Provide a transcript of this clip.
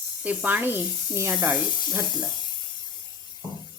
ते पाणी मी या डाळीत घातलं.